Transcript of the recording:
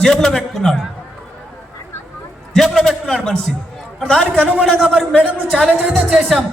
జేబులో పెట్టుకున్నాడు, జేబులో పెట్టుకున్నాడు మనిషి. దానికి అనుగుణంగా మరి మేడంను ఛాలెంజ్ అయితే చేశాం.